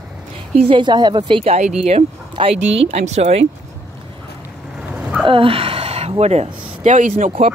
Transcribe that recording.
He says I have a fake ID, I'm sorry. What else? There is no